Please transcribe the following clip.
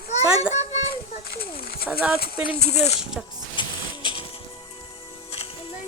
Sen de artık benim gibi yaşayacaksın. Ben.